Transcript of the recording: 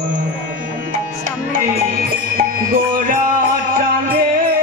গোরা চাঁদে।